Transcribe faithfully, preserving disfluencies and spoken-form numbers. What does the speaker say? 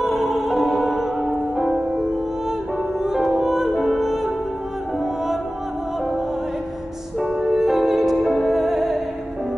Sweet babe.